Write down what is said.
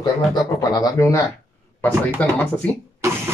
La tapa para darle una pasadita nomás así.